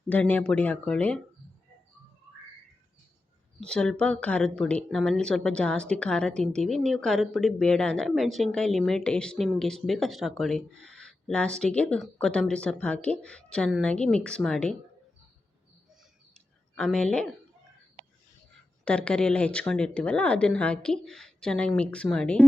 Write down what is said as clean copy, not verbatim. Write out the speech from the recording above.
ಧನಿಯಾ ಪುಡಿ ಹಾಕ್ಕೊಳ್ಳಿ. ಸ್ವಲ್ಪ ಖಾರದ ಪುಡಿ, ನಮ್ಮನೇಲಿ ಸ್ವಲ್ಪ ಜಾಸ್ತಿ ಖಾರ ತಿಂತೀವಿ. ನೀವು ಖಾರದ ಪುಡಿ ಬೇಡ ಅಂದರೆ ಮೆಣಸಿನ್ಕಾಯಿ ಲಿಮಿಟ್ ಎಷ್ಟು ನಿಮ್ಗೆ ಎಷ್ಟು ಬೇಕು ಅಷ್ಟು ಹಾಕ್ಕೊಳ್ಳಿ. ಲಾಸ್ಟಿಗೆ ಕೊತ್ತಂಬರಿ ಸೊಪ್ಪು ಹಾಕಿ ಚೆನ್ನಾಗಿ ಮಿಕ್ಸ್ ಮಾಡಿ. ಆಮೇಲೆ ತರಕಾರಿ ಎಲ್ಲ ಹೆಚ್ಕೊಂಡಿರ್ತೀವಲ್ಲ, ಅದನ್ನು ಹಾಕಿ ಚೆನ್ನಾಗಿ ಮಿಕ್ಸ್ ಮಾಡಿ.